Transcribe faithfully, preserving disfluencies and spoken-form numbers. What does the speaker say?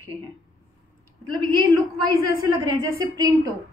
हैं, मतलब ये लुक वाइज ऐसे लग रहे हैं जैसे प्रिंट हो।